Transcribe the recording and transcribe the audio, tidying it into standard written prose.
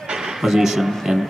Position and